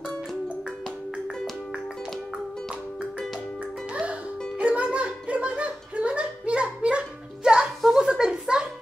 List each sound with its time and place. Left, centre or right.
2.3 s music: centre
3.9 s music: right
8.0 s a sound: centre